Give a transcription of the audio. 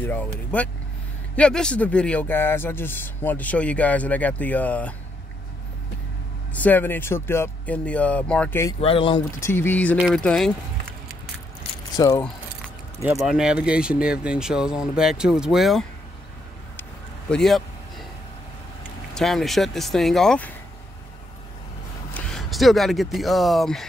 It already. But yeah, this is the video, guys. I just wanted to show you guys that I got the 7-inch hooked up in the Mark 8 right along with the TVs and everything. So yep, our navigation and everything shows on the back too as well. But yep, time to shut this thing off. Still got to get the